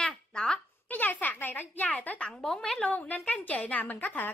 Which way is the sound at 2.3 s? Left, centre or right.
Centre.